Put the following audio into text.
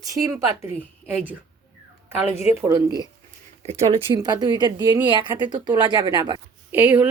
ছিম পাতুরি, এই যে কালো জিরে ফোড়ন দিয়ে। তো চলো ছিম পাতুরিটা দিয়ে নিয়ে, এক হাতে তো তোলা যাবে না আবার। এই হলো।